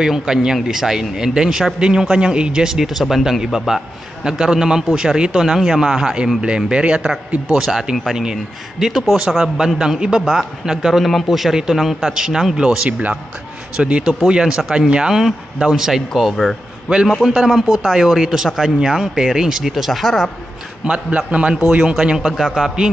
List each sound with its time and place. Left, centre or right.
0.0 s speech: centre
5.4 s speech: centre
6.4 s speech: right
7.5 s speech: centre
20.8 s speech: right